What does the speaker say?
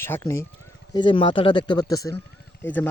শাক নেই। এই যে মাথাটা দেখতে পাচ্ছেন, এই যে।